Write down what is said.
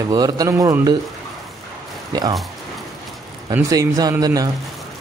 വേർത്തനം കൂടെ ഉണ്ട്. ആ, അത് സെയിം സാധനം തന്നെ.